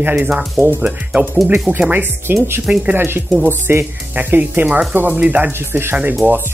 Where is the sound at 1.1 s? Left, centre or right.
Right.